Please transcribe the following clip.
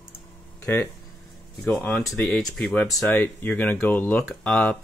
Okay, you go onto the HP website. You're going to go look up